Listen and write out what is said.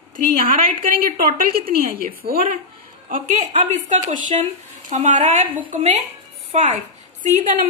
3 यहाँ राइट करेंगे। टोटल कितनी है ये 4 है। ओके, अब इसका क्वेश्चन हमारा है बुक में 5। See the